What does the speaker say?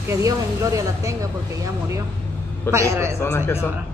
Que Dios en gloria la tenga porque ya murió. Porque hay personas que son.